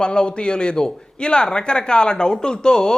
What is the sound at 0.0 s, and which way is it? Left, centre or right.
Speech, left.